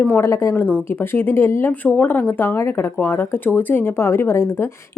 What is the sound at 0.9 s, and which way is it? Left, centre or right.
Speech, left.